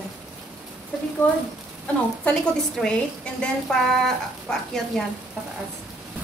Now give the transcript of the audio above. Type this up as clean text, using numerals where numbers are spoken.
Sa likod. Ano, sa likod is straight, and then paakyat yan, pataas.